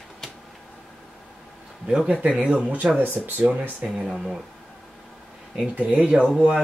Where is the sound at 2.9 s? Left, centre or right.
Right.